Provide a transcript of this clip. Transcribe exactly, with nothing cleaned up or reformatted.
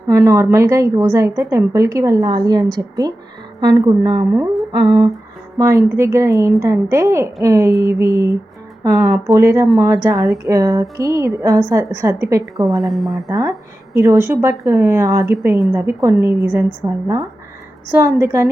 నార్మల్గా ఈరోజు అయితే టెంపుల్కి వెళ్ళాలి అని చెప్పి అనుకున్నాము. మా ఇంటి దగ్గర ఏంటంటే ఇవి పోలేరమ్మ జాకి సద్ది పెట్టుకోవాలన్నమాట ఈరోజు. బట్ ఆగిపోయింది అవి కొన్ని రీజన్స్ వల్ల. సో అందుకని.